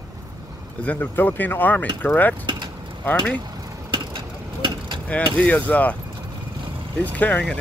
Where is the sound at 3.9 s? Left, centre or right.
Right.